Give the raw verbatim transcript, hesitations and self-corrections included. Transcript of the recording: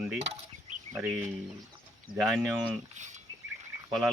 ఉండి మరి ధాన్యం పొలాలు.